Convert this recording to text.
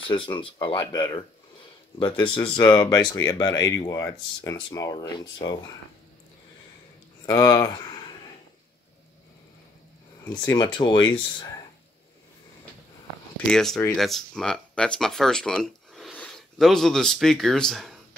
System's a lot better. But this is basically about 80 watts in a small room. So, you can see my toys. PS3, that's my first one. Those are the speakers.